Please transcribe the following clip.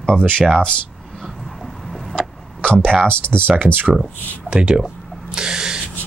of the shafts come past the second screw? They do.